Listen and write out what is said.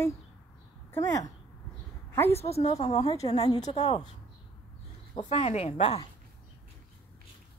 Come here. How you supposed to know if I'm going to hurt you or not? You took off. Well, fine then. Bye.